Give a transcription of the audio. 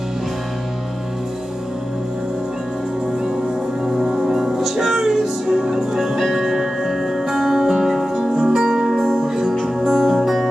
Cherish you.